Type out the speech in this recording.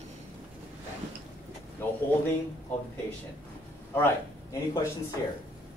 Okay. No holding of the patient. All right, any questions here?